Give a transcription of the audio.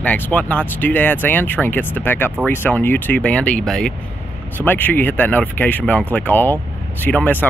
Next, whatnots, doodads, and trinkets to pick up for resale on YouTube and eBay. So make sure you hit that notification bell and click all so you don't miss out.